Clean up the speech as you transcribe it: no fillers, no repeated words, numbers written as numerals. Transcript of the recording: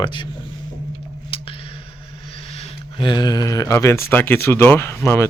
A więc takie cudo mamy.